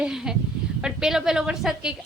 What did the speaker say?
પણ પેલો પેલો વરસાદ કંઈક.